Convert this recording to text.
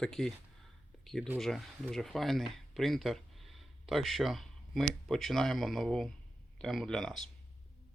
Такий дуже, дуже файний принтер. Так що ми починаємо нову тему для нас.